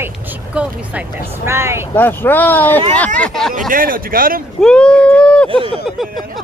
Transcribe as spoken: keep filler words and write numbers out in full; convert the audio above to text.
Chico. He's like, that's right. That's right. Hey, Daniel, you got him? Woo!